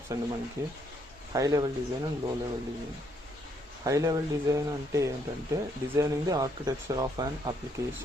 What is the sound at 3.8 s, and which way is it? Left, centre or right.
Speech, centre.